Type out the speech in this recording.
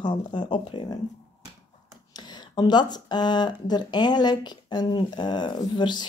Gaan opruimen. Omdat er eigenlijk een verschil